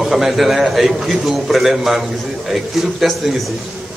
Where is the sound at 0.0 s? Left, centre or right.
Centre.